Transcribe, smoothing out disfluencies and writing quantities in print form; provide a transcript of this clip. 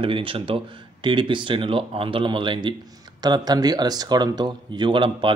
విధించడంతో TDP శ్రేణుల్లో ఆందోళన మొదలైంది. తన తండ్రి అరెస్ట్ కావడంతో యువగళం.